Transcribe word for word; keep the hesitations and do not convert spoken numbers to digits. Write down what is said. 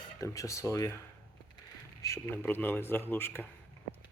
Тимчасові, щоб не бруднились заглушки.